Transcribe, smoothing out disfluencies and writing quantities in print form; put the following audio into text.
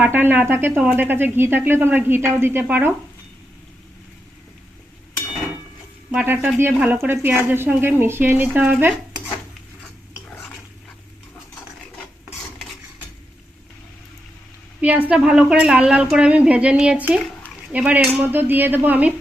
Butter না থাকে, তোমাদের কাছে ঘি থাকলে তোমরা ঘিটাও দিতে পারো। বাটারটা দিয়ে ভালো করে পেঁয়াজের সঙ্গে মিশিয়ে নিতে হবে। পেঁয়াজটা ভালো করে লাল লাল করে আমি ভেজে নিয়েছি। এবার এর মধ্যে দিয়ে দেবো আমি